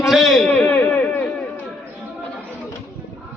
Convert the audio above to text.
છે.